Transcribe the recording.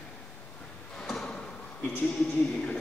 И те идеи,